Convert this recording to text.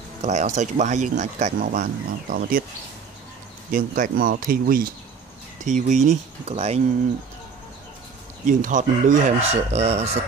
កន្លែងអត់សូវច្បាស់យើងអាចកាច់មកបាន។ បន្តមកទៀតយើងកាច់មក TV TV នេះកន្លែងយើងថតពន្លឺហើយ។